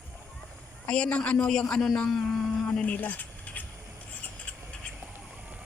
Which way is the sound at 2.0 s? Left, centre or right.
Centre.